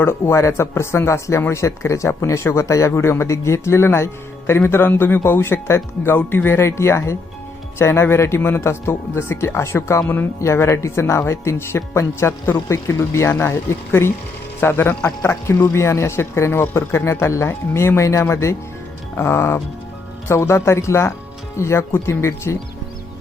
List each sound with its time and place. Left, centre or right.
0.0 s speech: left